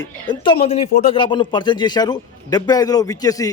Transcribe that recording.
ఎంతో మందిని ఫోటోగ్రాఫర్ను పరిచయం చేశారు. 75లో విచ్చేసి.